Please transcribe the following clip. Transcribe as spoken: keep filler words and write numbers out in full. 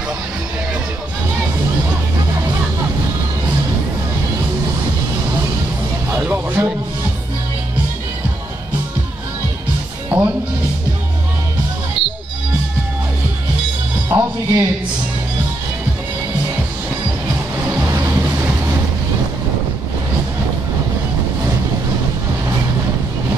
Fünf. Und auf wie geht's.